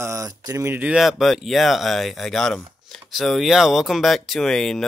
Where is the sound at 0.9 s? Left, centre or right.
Centre.